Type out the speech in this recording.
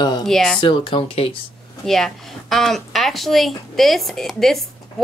silicone case. Yeah. Actually, this.